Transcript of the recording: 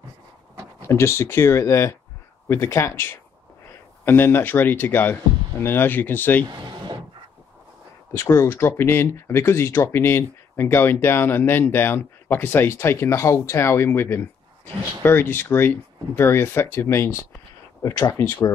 and just secure it there with the catch, and then that's ready to go. And then, as you can see, the squirrel's dropping in, and because he's dropping in and going down and then down, like I say, he's taking the whole towel in with him. Very discreet, very effective means of trapping squirrels.